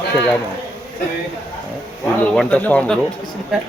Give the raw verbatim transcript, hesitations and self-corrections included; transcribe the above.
కానీ వీళ్ళు వంట స్వాములు.